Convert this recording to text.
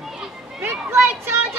Big play, Chargers!